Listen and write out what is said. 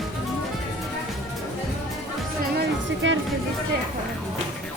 Все, навіть цукерки засипали.